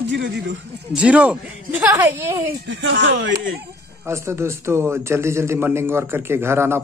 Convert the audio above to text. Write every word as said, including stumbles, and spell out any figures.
Zero zero. Zero. आज तो दोस्तों जल्दी जल्दी मॉर्निंग वॉक करके घर आना।